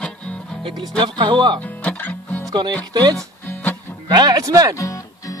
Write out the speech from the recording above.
جلسنا في قهوة تكونيكتيت مع عثمان.